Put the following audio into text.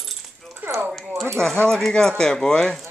Crow boy. What the hell have you got there, boy?